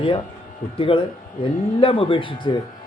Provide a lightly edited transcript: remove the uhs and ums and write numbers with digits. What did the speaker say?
കുട്ടികൾ എല്ലാം ഉപേക്ഷിച്ച്.